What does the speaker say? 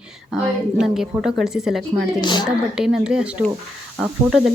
ನನಗೆ ಫೋಟೋ ಕಳಿಸಿ, ಸೆಲೆಕ್ಟ್ ಮಾಡ್ತೀನಿ ಅಂತ. ಬಟ್ ಏನಂದರೆ ಅಷ್ಟು ಫೋಟೋದಲ್ಲಿ.